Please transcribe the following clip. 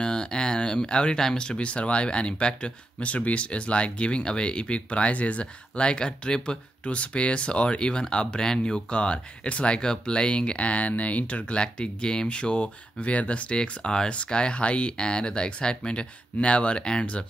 And every time MrBeast survive an impact, MrBeast is like giving away epic prizes like a trip to space or even a brand new car. It's like playing an intergalactic game show where the stakes are sky high and the excitement never ends.